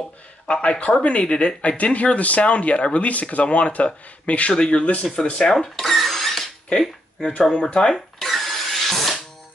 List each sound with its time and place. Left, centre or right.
0.5 s speech: left
5.5 s speech: centre
7.2 s speech: left
7.9 s a sound: centre